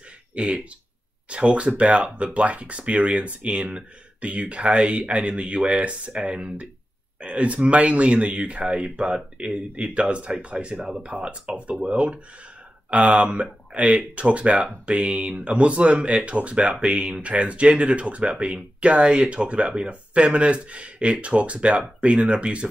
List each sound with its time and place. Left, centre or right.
0.3 s speech: right